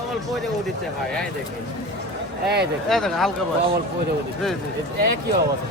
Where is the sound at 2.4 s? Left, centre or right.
Right.